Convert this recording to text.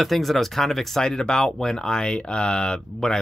The things that I was kind of excited about when I